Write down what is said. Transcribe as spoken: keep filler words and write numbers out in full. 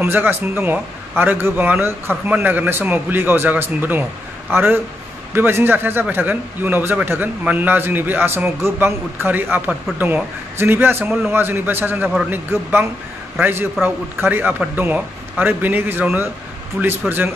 हमजागासिनो दङ आरो गोबाङानो खारखुमानो नागिरनाय समाव गुलि गावजागासिनोबो दङ। आरो बेबायदिनो जाथाया जाबाय थागोन, इयुनावबो जाबाय थागोन। मानोना जोंनि बे आसामाव गोबां उदखारि आफादफोर दङ। जोंनि बे आसामावल' नङा, जोंनि बे सा सानजा भारतनि गोबां रायजोफोराव उदखारि आफाद दङ। आरो बेनि गेजेरावनो पुलिसफोरजों।